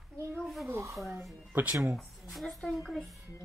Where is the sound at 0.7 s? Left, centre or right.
Right.